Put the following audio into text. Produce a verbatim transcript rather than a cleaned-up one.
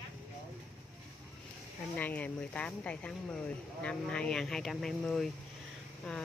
Hôm nay ngày mười tám tây tháng mười năm hai nghìn hai trăm hai mươi. À,